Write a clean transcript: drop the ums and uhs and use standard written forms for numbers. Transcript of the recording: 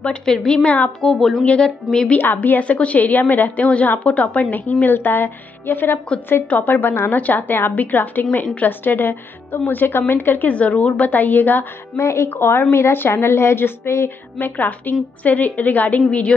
But फिर भी मैं आपको बोलूँगी, अगर मे बी आप भी ऐसे कुछ एरिया में रहते हो जहाँ आपको टॉपर नहीं मिलता है, या फिर आप खुद से टॉपर बनाना चाहते हैं, आप भी क्राफ्टिंग में इंटरेस्टेड है, तो मुझे कमेंट करके ज़रूर बताइएगा। मैं एक और मेरा चैनल है जिस पे मैं क्राफ्टिंग से रिगार्डिंग वीडियो।